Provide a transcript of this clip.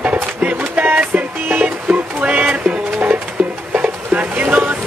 Me gusta sentir tu cuerpo ardiendo.